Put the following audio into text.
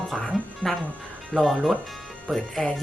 ขวางนั่งรอรถเปิดแอร์